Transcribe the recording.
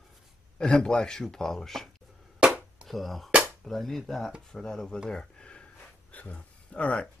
And then black shoe polish. So, but I need that for that over there. So, all right.